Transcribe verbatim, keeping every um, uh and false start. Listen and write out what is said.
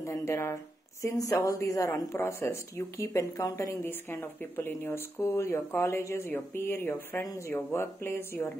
Then there are, since all these are unprocessed, you keep encountering these kind of people in your school, your colleges, your peer, your friends, your workplace, your